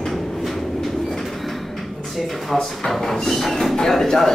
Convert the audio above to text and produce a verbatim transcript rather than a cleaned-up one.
Let's see if it costs doubles. Yep, it does.